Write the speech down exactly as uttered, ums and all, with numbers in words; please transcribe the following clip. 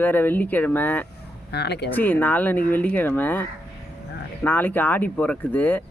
வேறு வெள்ளிக்கிழமை. நாளைக்கு. சி, நாளன்னைக்கு வெள்ளிக்கிழமை, நாளைக்கு ஆடி பிறக்குது.